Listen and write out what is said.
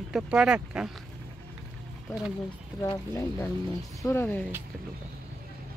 Para acá, para mostrarle la hermosura de este lugar.